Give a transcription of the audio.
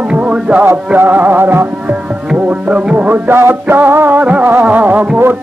منهنجا پيارا، موٽ منهنجا پيارا، موٽ.